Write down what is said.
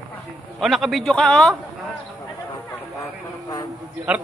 Oh, naka-video ka oh.